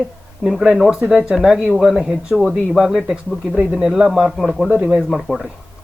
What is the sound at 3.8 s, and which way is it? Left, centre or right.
Speech, centre.